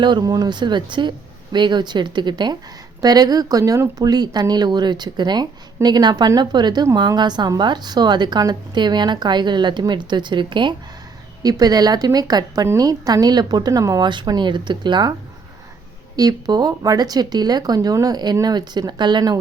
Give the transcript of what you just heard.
ஒரு 3 விசில் வச்சு வேக வச்சு எடுத்துக்கிட்டேன். பிறகு கொஞ்சோண்டு புளி தண்ணியில் ஊற வச்சுக்கிறேன். இன்றைக்கி நான் பண்ண போகிறது மாங்காய் சாம்பார். ஸோ அதுக்கான தேவையான காய்கள் எல்லாத்தையுமே எடுத்து வச்சுருக்கேன். இப்போ இதை எல்லாத்தையுமே கட் பண்ணி தண்ணியில் போட்டு நம்ம வாஷ் பண்ணி எடுத்துக்கலாம். இப்போது வடைச்சட்டியில் கொஞ்சோண்டு எண்ணெய் வச்சு, நல்லெண்ணெய்.